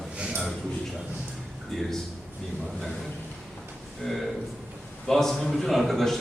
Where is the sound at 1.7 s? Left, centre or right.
Centre.